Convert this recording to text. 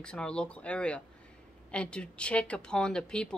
In our local area and to check upon the people.